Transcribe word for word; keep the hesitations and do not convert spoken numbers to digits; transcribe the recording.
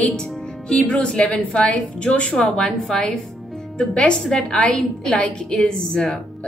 eight, Hebrews eleven five, Joshua one five. The best that I like is uh,